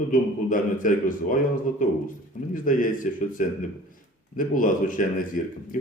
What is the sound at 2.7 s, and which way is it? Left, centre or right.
A man's voice, left.